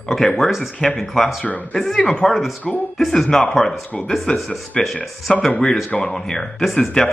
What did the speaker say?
Okay, where is this camping classroom? Is this even part of the school? This is not part of the school. This is suspicious. Something weird is going on here. This is definitely